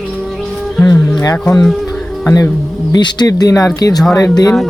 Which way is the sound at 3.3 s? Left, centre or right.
Left.